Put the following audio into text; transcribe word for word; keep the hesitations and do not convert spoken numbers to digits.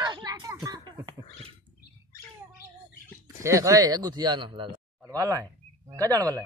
शेख है अगु थी आना लगा वाला है कजण वाला।